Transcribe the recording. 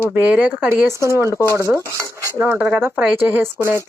వేరేగా కడిగేసుకుని వండుకోకూడదు, ఇలా ఉంటుంది కదా, ఫ్రై చేసేసుకుని అయితే.